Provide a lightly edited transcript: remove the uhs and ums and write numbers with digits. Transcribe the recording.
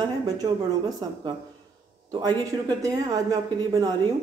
है, बच्चों और बड़ों का सबका। तो आइए शुरू करते हैं। आज मैं आपके लिए बना रही हूँ।